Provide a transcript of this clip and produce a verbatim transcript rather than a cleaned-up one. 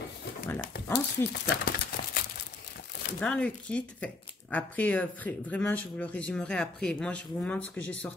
Voilà. Ensuite, dans le kit, enfin, après, euh, vraiment, je vous le résumerai après. Moi, je vous montre ce que j'ai sorti.